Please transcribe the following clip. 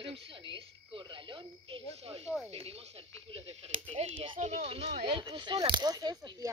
Opciones, Corralón El Sol. Tenemos artículos de ferretería. Él cruzó, no, él cruzó la cosa esa, tía.